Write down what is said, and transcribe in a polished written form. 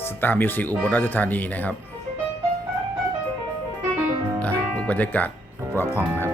สตาร์มิวสิกอุบลราชธานีนะครับ นะบรรยากาศรอบๆห้องนะครับ